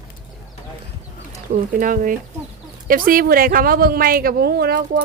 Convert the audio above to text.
โอ้พี่น้องเอ้ย FC ผู้ใดเข้ามาเบิ่งใหม่ก็บ่ฮู้เนาะความ